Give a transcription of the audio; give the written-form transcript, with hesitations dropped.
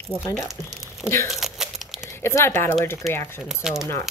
We'll find out. It's not a bad allergic reaction, so I'm not